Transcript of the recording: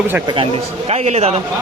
बघू शकता कांदे. काय गेले दादा?